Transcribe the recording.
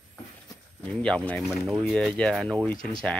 Những dòng này mình nuôi sinh sản.